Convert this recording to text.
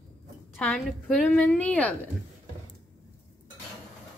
Time to put them in the oven.